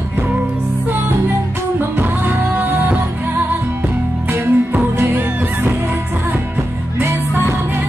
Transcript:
Sol en Purmamarca, tiempo de cosecha, me están.